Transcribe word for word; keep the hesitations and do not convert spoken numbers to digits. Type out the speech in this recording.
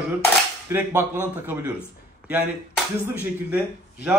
Direkt bakmadan takabiliyoruz. Yani hızlı bir şekilde.